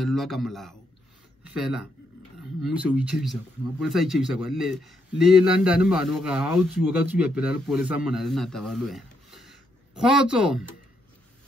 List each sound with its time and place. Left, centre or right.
0.0 s a man's voice: centre